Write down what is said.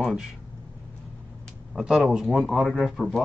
Bunch. I thought it was one autograph per box.